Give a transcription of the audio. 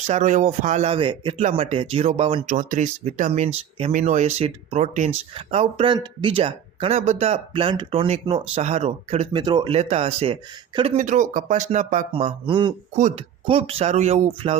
સારો એવો ફાલ આવે એટલા માટે 05234, vitamins, amino acid, proteins, આ ઉપરાંત બીજા ઘણા બધા પ્લાન્ટ ટોનિકનો સહારો ખેડૂત મિત્રો લેતા હશે. ખેડૂત મિત્રો, કપાસના પાકમાં હું ખુદ ખૂબ સારું એવું ફ્લાવરિંગ.